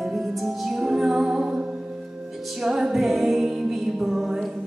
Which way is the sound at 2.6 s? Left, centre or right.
Centre.